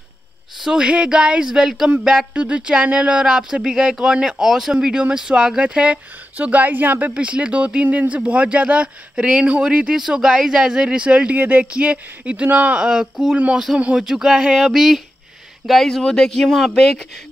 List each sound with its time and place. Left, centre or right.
0.6 s speech: centre
4.7 s speech: centre
14.0 s speech: centre